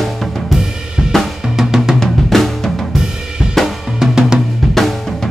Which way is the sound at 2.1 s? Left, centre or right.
Centre.